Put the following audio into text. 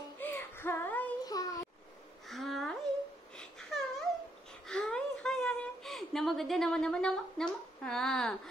Hi hi hi hi hi hi. ନମ କରିଦିଅ, ନମ ନମ ନମ ନମ। ହଁ।